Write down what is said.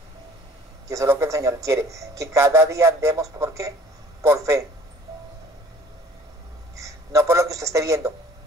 Y eso es lo que el Señor quiere, que cada día andemos, ¿por qué? Por fe. No por lo que usted esté viendo.